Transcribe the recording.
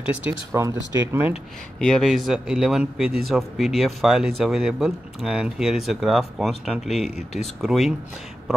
Statistics from the statement. Here is 11 pages of PDF file is available, and here is a graph, constantly it is growing.